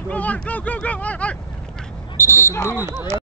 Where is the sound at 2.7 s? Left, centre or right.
Right.